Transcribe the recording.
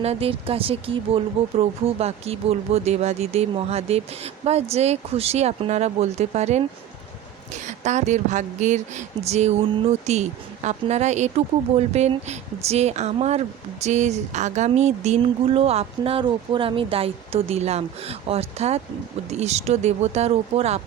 আপনাদের কাছে কি বলবো প্রভু, বা কী বলবো দেবাদিদেব মহাদেব, বা যে খুশি আপনারা বলতে পারেন, তাদের ভাগ্যের যে উন্নতি, আপনারা এটুকু বলবেন যে আমার যে আগামী দিনগুলো আপনার ওপর আমি দায়িত্ব দিলাম, অর্থাৎ ইষ্ট দেবতার ওপর।